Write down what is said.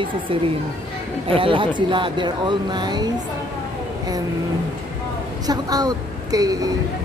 Sa Serene. Kaya lahat sila, they're all nice. And shout out kay